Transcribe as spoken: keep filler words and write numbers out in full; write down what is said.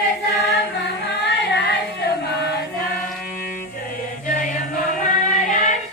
महाराष्ट्र माझा, जय जय महाराष्ट्र.